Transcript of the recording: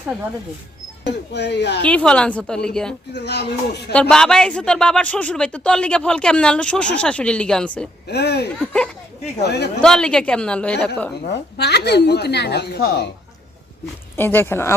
কি ফল আনছো তোর লিগে? তোর বাবা এসে, তোর বাবার শ্বশুর বাড়ি, তো তোর লিগে ফল কেমন আনলো? শ্বশুর শাশুড়ির লিগে আনছে, তোর লিগে কেমন আনলো এটা কর। এই দেখেন।